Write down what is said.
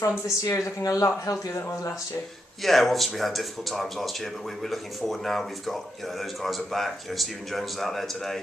Front this year is looking a lot healthier than it was last year. Yeah, well, obviously we had difficult times last year, but we're looking forward now. We've got, you know, those guys are back. You know, Stephen Jones is out there today.